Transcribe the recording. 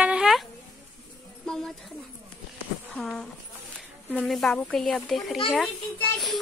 है? मम्मा खाना। हाँ, मम्मी बाबू के लिए अब देख रही है।